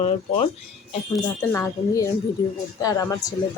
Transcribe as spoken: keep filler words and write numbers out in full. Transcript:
পর এখন রাতে না ঘুমিয়ে এরকম ভিডিও করতে। আর আমার ছেলে।